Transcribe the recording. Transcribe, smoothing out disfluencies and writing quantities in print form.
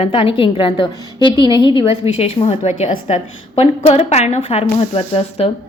आणि किंक्रांत हे तीनही दिवस विशेष महत्त्वाचे असतात. पण कर पाळणं फार महत्त्वाचं असतं.